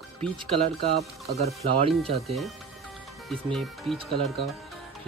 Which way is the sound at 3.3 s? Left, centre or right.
Centre.